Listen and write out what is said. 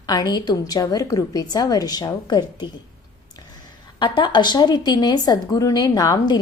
आणि तुमच्यावर कृपेचा वर्षाव करतील. आता अशा रीतीने सद्गुरूने नाम दिले.